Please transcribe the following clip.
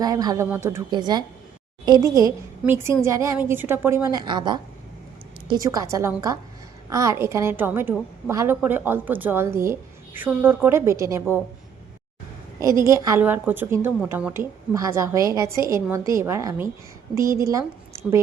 গায়ে ভালো মতো ঢুকে যায়। এদিকে মিক্সিং জারে আমি কিছুটা পরিমাণে আদা, কিছু কাঁচা লঙ্কা আর এখানে টমেটো ভালো করে অল্প জল দিয়ে সুন্দর করে বেটে নেব। এদিকে আলু আর কচু কিন্তু মোটামুটি ভাজা হয়ে গেছে। এর মধ্যে এবার আমি দিয়ে দিলাম।